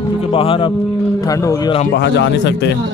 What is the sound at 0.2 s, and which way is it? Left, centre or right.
Speech, centre.